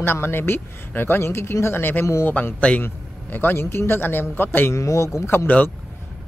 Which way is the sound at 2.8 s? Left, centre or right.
Left.